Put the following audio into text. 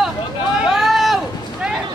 Wow!